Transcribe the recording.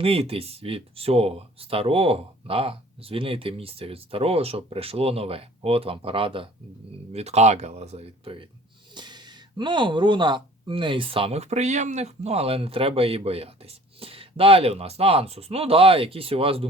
Звільнитись від всього старого, да? Звільнити місце від старого, щоб прийшло нове. От вам порада від Хагалаза, відповідно. Ну, руна не із самих приємних, ну, але не треба її боятись. Далі у нас Ансус. Ну да, якісь у вас думки.